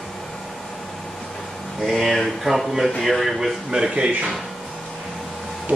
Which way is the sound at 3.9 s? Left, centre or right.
Right.